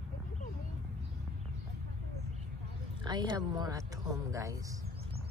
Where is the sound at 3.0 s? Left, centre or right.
Centre.